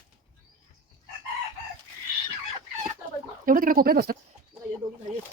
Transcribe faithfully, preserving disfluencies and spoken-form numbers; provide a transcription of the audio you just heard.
एवढं तिकडे कोपऱ्यात बसतात.